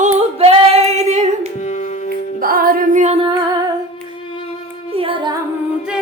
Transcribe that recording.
Benim bağrım yanık, yaram.